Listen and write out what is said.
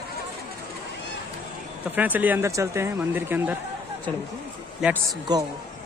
तो फ्रेंड्स चलिए अंदर चलते हैं, मंदिर के अंदर। चलो let's go.